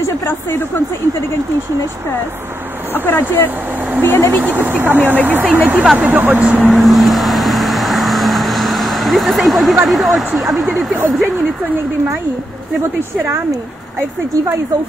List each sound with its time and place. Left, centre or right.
2.9 s speech: left
4.4 s speech: right
6.7 s vehicle: centre
9.8 s speech: centre